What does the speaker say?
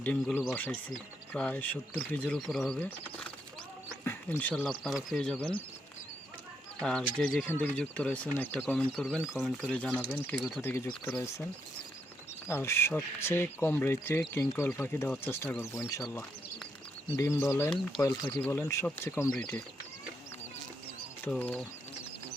ডিমগুলো বসাইছি, প্রায় 70 পিসের উপরে হবে ইনশাল্লাহ, আপনারা পেয়ে যাবেন। আর যে যেখান থেকে যুক্ত রয়েছেন একটা কমেন্ট করবেন, কমেন্ট করে জানাবেন কে কোথা থেকে যুক্ত রয়েছেন। আর সবচেয়ে কম রেটে কিং কোয়েল পাখি দেওয়ার চেষ্টা করবো ইনশাল্লাহ। ডিম বলেন, কয়েল পাখি বলেন, সবচেয়ে কম রেটে। তো।